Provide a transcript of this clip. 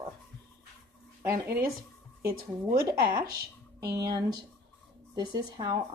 And it's wood ash, and this is how